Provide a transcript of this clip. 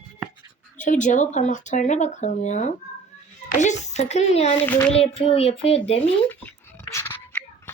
Şöyle bir cevap anahtarına bakalım ya. Ayrıca sakın yani böyle yapıyor yapıyor demeyin.